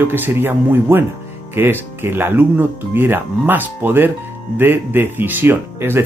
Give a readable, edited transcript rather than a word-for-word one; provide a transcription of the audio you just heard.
Que sería muy buena, que es que el alumno tuviera más poder de decisión, es